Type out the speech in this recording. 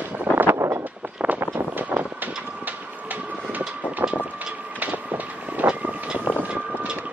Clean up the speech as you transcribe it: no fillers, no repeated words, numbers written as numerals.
(no speech)